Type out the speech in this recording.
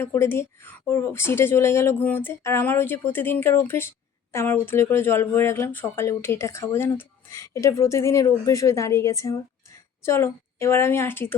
করে দিয়ে ওর সিটে চলে গেল ঘুমোতে। আর আমার ওই যে প্রতিদিনকার অভ্যেস, তা আমার বোতলে করে জল ভরে রাখলাম, সকালে উঠে এটা খাবো, জানো তো, এটা প্রতিদিনের অভ্যেস হয়ে দাঁড়িয়ে গেছে আমার। চলো এবার আমি আসি।